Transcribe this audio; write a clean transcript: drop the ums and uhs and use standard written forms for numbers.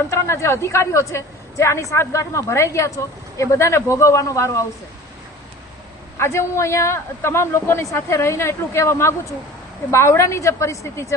તંત્રના જે અધિકારીઓ છે, જે આની સાતગાંઠમાં ભરાઈ ગયા છો, એ બધાને ભોગવવાનો વારો આવશે. આજે હું અહીંયા તમામ લોકોની સાથે રહીને એટલું કહેવા માંગુ છું કે બાવળાની જે પરિસ્થિતિ છે.